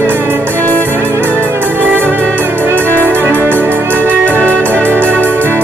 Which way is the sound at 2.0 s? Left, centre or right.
Left.